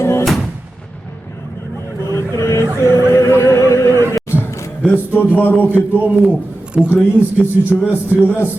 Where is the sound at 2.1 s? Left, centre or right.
Left.